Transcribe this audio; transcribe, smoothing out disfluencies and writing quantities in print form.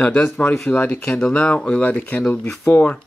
Now, it doesn't matter if you light the candle now or you light the candle before.